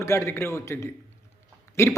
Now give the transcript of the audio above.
గారి దగ్గరే వచ్చింది.